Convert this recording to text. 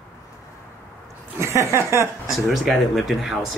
So there was a guy that lived in a house.